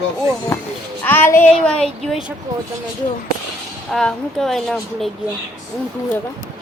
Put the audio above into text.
ઓહો, આ લે આવ્યા, જોઈ શકો તમે. જો, આ શું કહેવાય, નામ ભૂલાઈ ગયો. ઊંધું હે કા.